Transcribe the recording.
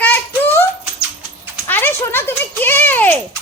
একটু। আরে সোনা, তুমি কে?